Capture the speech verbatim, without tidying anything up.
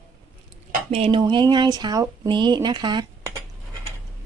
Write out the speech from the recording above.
เมนูง่ายๆเช้านี้นะคะ